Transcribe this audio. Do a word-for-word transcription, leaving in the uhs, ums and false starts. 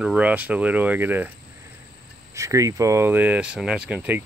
To rust a little. I gotta scrape all this, and that's gonna take